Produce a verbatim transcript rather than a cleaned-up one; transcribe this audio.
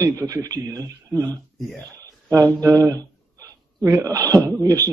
For fifty years. Yeah. Yeah. And uh, we, we used to